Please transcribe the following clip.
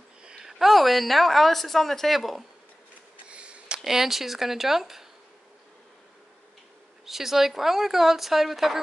Oh, and now Alice is on the table. And she's gonna jump. She's like, well, I want to go outside with everyone.